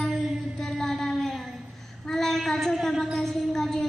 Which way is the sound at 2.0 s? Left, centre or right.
Centre.